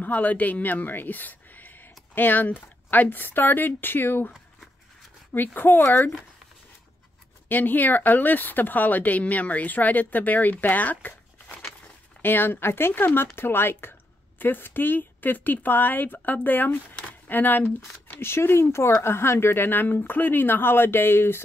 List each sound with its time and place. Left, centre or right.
0.0 s speech: left
5.3 s speech: left
7.4 s speech: left